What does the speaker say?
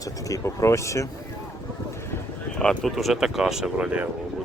Це такий попроще. А тут уже така Chevrolet.